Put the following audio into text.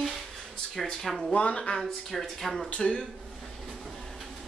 Security camera 1 and security camera 2.